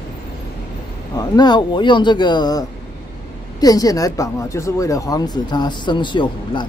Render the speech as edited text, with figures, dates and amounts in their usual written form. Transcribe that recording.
啊，那我用这个电线来绑啊，就是为了防止它生锈腐烂。